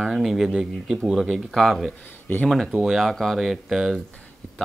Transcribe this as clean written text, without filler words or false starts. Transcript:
නිවේදකයෙක්ගේ පූරකයෙක්ගේ කාර්යය. එහෙම නැතුව ඔය ආකාරයට.